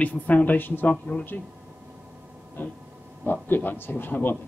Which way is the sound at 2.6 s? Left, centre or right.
Left.